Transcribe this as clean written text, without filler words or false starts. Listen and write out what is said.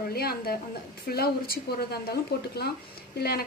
இல்லையா, அந்த அந்த ஃபுல்லாக உரிச்சு போடுறதா இருந்தாலும் போட்டுக்கலாம். இல்லை எனக்கு.